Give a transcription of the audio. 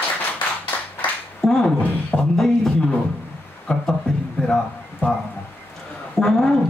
ऊ भन्दै थियो, कर्तव्यहीन मेरा बा आमा। ऊ।